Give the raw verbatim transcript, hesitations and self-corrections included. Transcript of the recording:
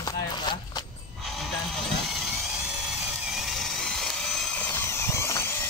Kaya pa? May daan pa ba?